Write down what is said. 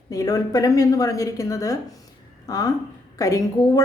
നീലോൽപ്പലം എന്ന് പറഞ്ഞിരിക്കുന്നത് ആ കരിങ്കൂവള.